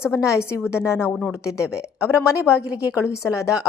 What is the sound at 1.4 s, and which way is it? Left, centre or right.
Speech, left.